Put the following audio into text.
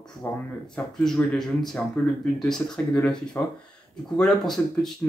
Pouvoir faire plus jouer les jeunes, c'est un peu le but de cette règle de la FIFA. Du coup voilà pour cette petite